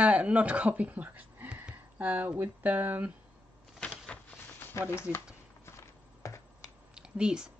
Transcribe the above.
Not Copic markers. With the, what is it? These.